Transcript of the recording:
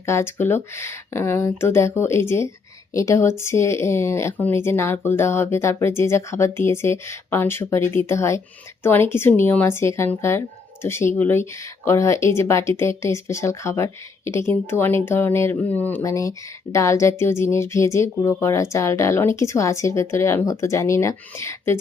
কাজগুলো। তো দেখো এই যে এটা হচ্ছে এখন এই যে নারকোল দেওয়া হবে, তারপরে যে যা খাবার দিয়েছে পান সুপারি দিতে হয়। তো অনেক কিছু নিয়ম আছে এখানকার, তো সেইগুলোই করা হয়। এই যে বাটিতে একটা স্পেশাল খাবার, এটা কিন্তু অনেক ধরনের মানে ডাল জাতীয় জিনিস ভেজে গুঁড়ো করা, চাল ডাল অনেক কিছু আছে এর ভেতরে, আমি হয়তো জানি না। তো।